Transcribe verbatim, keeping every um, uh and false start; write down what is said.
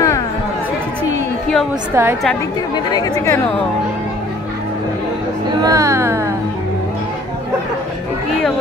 কি অবস্থা, চারদিক থেকে বেঁধে রেখেছে কেন? কি?